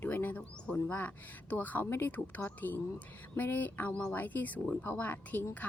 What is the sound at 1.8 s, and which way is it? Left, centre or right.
Speech, left.